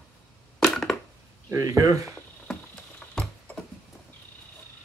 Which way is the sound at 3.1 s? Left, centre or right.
Centre.